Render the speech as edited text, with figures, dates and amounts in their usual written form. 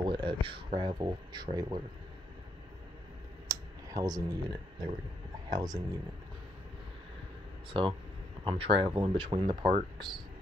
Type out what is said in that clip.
It a travel trailer. Housing unit. There we go. A housing unit. So I'm traveling between the parks.